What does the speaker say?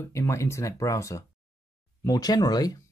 in my internet browser. More generally,